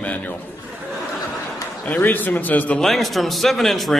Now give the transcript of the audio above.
Manual. And he reads to him and says, the Langstrom 7-inch ring.